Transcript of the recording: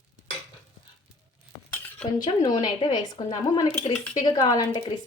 కొంచెం నూనె అయితే వేసుకుందాము. మనకి క్రిస్పీగా కావాలంటే.